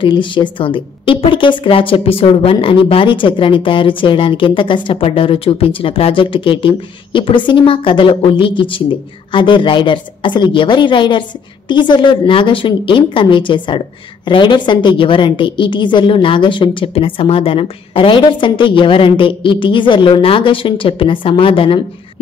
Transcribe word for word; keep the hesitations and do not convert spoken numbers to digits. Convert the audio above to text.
Release చేస్తోంది. ఇప్పటికే scratch episode one అని భారీ చక్రాన్ని తయారు చేయడానికి ఎంత కష్టపడ్డారో చూపించిన ప్రాజెక్ట్ కే టీం ఇప్పుడు సినిమా కథలో ఓ లీక్ ఇచ్చింది. అదే రైడర్స్. అసలు ఎవరి రైడర్స్? టీజర్లో నాగశ్విన్ ఏం కన్వే చేశాడు? రైడర్స్ అంటే ఎవరంటే ఈ టీజర్లో నాగశ్విన్ చెప్పిన సమాధానం. రైడర్స్ అంటే ఎవరంటే ఈ టీజర్లో నాగశ్విన్ చెప్పిన సమాధానం.